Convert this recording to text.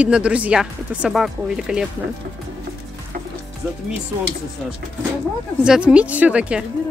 Видно, друзья, эту собаку великолепную. Затми солнце, Сашка. Затмить все-таки?